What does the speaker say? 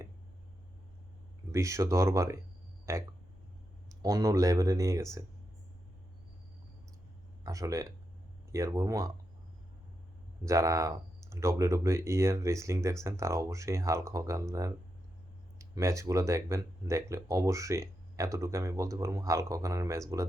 বিশ্ব দরবারে এক অন্য লেভেলে নিয়ে গেছে। আসলে কি আর বলবো, যারা WWE এর রেসলিং দেখছেন তারা অবশ্যই হাল্ক হোগানের ম্যাচগুলো দেখবেন। দেখলে অবশ্যই এতটুকু আমি বলতে পারবো, হাল্ক হোগানের ম্যাচগুলো।